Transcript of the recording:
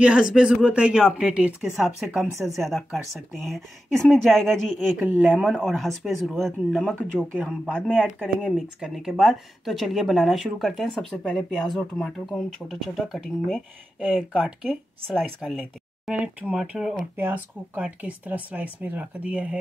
ये हस्बे ज़रूरत है या अपने टेस्ट के हिसाब से कम से ज़्यादा कर सकते हैं। इसमें जाएगा जी एक लेमन और हस्बे ज़रूरत नमक, जो कि हम बाद में ऐड करेंगे मिक्स करने के बाद। तो चलिए बनाना शुरू करते हैं। सबसे पहले प्याज और टमाटर को हम छोटा छोटा कटिंग में काट के स्लाइस कर लेते हैं। मैंने टमाटर और प्याज को काट के इस तरह स्लाइस में रख दिया है।